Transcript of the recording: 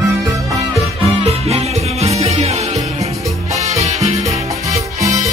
Y la Tabasqueña.